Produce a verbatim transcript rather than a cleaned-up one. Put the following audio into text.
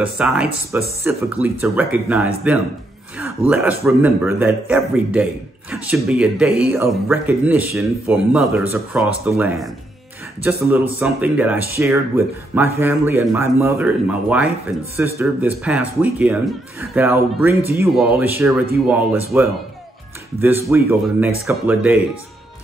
Aside specifically to recognize them. Let us remember that every day should be a day of recognition for mothers across the land. Just a little something that I shared with my family and my mother and my wife and sister this past weekend that I will bring to you all to share with you all as well this week over the next couple of days.